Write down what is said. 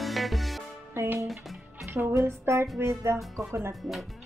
Okay, so we'll start with the coconut milk.